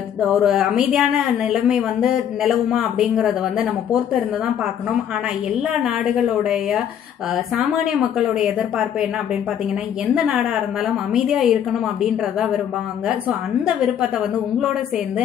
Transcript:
ஒரு அமைதியான நிலைமை வந்து நிலவுமா அப்படிங்கறத வந்து நம்ம பொறுத்து இருந்து தான் பார்க்கணும். ஆனா எல்லா நாடுகளுடைய சாமானிய மக்களுடைய எதிர்பார்ப்பு என்ன அப்படின்னு பாத்தீங்கன்னா, எந்த நாடா இருந்தாலும் அமைதியா இருக்கணும் அப்படின்றத விரும்புவாங்க. ஸோ அந்த விருப்பத்தை வந்து உங்களோட சேர்ந்து